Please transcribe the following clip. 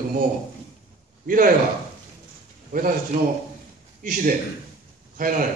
も、未来は私たちの意志で変えられる。